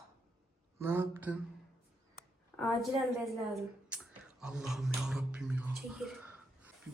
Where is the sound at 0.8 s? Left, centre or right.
Centre.